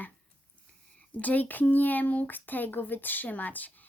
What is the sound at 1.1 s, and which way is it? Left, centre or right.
Speech, left.